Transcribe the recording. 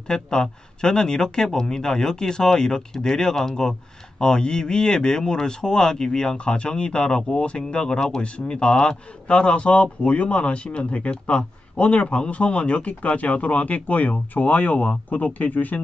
못했다. 저는 이렇게 봅니다. 여기서 이렇게 내려간 거, 이 위에 매물을 소화하기 위한 과정이다라고 생각을 하고 있습니다. 따라서 보유만 하시면 되겠다. 오늘 방송은 여기까지 하도록 하겠고요. 좋아요와 구독해 주신